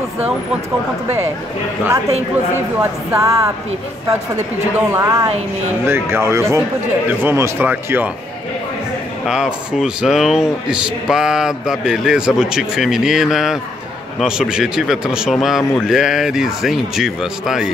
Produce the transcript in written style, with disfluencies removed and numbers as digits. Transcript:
Afusão.com.br. Tá. Lá tem inclusive o WhatsApp, pode fazer pedido online. Legal, eu vou mostrar aqui, ó. A Fusão Spa da Beleza Boutique Feminina. Nosso objetivo é transformar mulheres em divas, tá aí.